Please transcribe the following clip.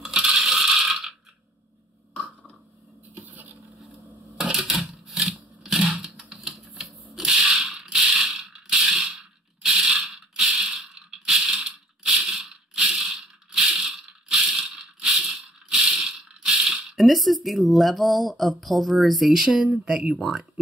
And this is the level of pulverization that you want.